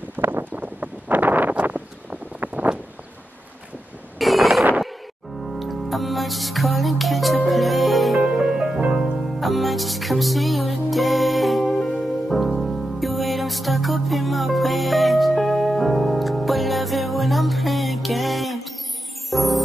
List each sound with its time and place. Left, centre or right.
0.1 s a sound: right
4.2 s wind noise: centre
5.6 s music: centre
8.2 s music: centre